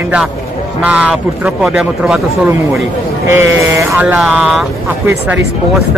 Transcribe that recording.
Ma purtroppo abbiamo trovato solo muri e a questa risposta.